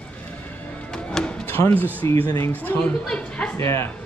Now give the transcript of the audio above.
Tons of seasonings. Well, you could test it. Yeah.